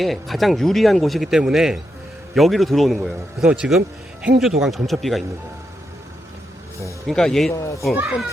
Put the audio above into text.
가장 유리한 곳이기 때문에 여기로 들어오는 거예요. 그래서 지금 행주도강 전첩비가 있는 거예요. 네, 그러니까 얘 수도권.